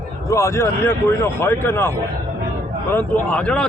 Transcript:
જો આજે અન્ય કોઈને હોય કે ના હોય, પરંતુ આજના